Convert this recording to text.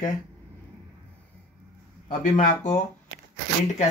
है। अभी मैं आपको प्रिंट कैसे